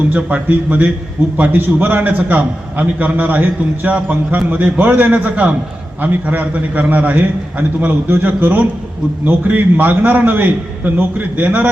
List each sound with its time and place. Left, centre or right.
0.1 s a man's voice: right
8.0 s a man's voice: right